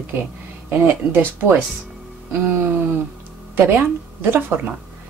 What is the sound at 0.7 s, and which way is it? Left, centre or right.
Speech, right.